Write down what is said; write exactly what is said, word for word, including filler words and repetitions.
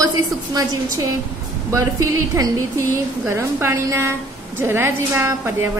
સૂક્ષ્મજીવ છે. બર્ફીલી ઠંડીથી ગરમ પાણીના ઝરા જેવા પર્યાવરણ.